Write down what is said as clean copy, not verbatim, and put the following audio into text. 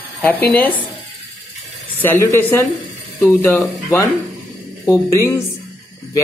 Happiness, salutation to the one who brings.